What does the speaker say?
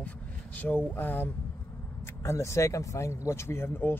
So, and the second thing, which we have also